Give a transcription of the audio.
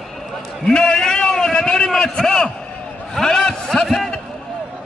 Ноҳияи овозадори Мачо, Халат сафед.